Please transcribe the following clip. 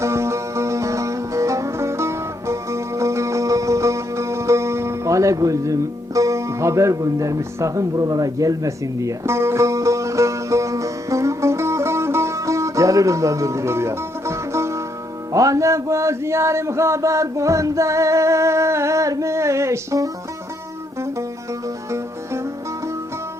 Ale gözüm haber göndermiş, sakın buralara gelmesin diye. Gelirim ben bir gün oraya. Ale göz yarim haber göndermiş.